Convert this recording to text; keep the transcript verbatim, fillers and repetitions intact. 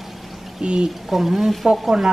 Y con un poco nada.